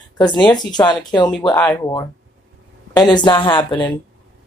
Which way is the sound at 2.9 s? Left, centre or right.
Centre.